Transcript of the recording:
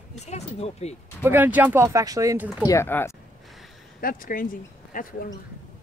This house is not big. We're going to jump off actually into the pool. Yeah, alright. That's Greensy. That's water.